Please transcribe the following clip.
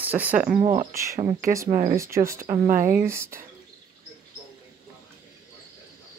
To sit and watch. I mean, Gizmo is just amazed.